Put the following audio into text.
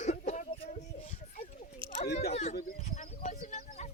এদিকে হাতে উঠে দে।